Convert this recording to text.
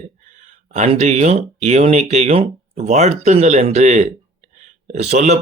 அன்றியும் யூனிக்கையும் வாழ்த்துங்கள் என்று சொல்ல.